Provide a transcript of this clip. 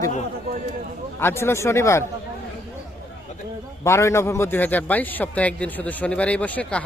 দিব। আজ ছিল শনিবার 12ই নভেম্বর 2022, সপ্তাহে একদিন শুধু শনিবারেই বসে।